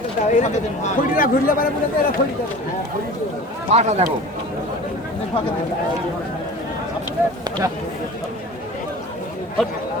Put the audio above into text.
খড়িরা ঘুরলে পারে বলে তো এরা খড়ি। পাটা দেখো।